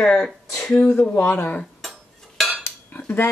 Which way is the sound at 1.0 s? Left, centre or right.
Left.